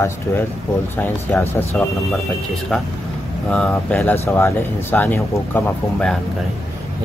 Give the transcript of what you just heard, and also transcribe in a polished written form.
Class 12 pol science सियासत सबक number 25 का पहला सवाल है, इंसानी हुकूक़ का मफ़हूम बयान करें।